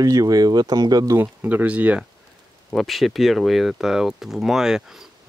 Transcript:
Прививые в этом году, друзья. Вообще первые, это вот в мае.